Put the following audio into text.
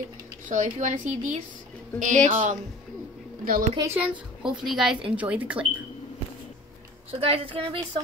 So if you want to see these in the locations, hopefully you guys enjoy the clip. So guys, it's gonna be some.